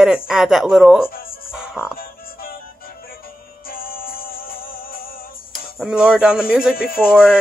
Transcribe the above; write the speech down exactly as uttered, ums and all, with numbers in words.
And add that little pop. Let me lower down the music before.